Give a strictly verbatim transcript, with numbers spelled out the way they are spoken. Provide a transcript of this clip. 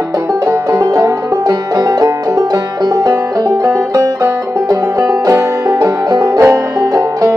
(no speech)